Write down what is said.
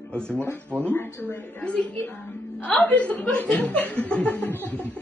Ah, c'est moi, c'est pour nous. Mais c'est qui? Ah, mais je.